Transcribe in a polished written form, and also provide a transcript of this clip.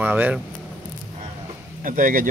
A ver. Este que yo.